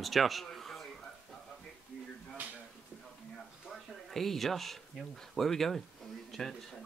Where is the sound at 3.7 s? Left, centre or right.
Centre.